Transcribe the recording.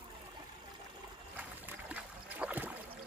(no speech)